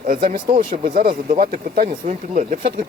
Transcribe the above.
Замість того, щоб зараз задавати питання своїм підлеглим. Для початку.